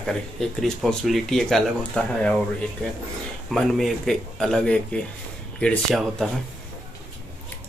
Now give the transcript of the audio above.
करें, एक रिस्पॉन्सिबिलिटी एक अलग होता है और एक मन में एक अलग एक ईर्ष्या होता है।